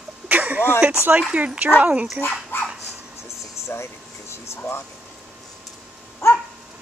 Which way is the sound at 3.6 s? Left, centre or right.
Left.